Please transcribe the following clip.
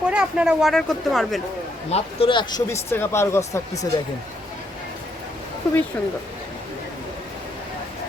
করে আপনারা অর্ডার করতে পারবেন। মাত্র 120 টাকা পার গজ থাকতেছে দেখেন। খুবই সুন্দর।